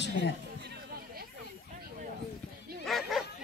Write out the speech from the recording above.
Minute.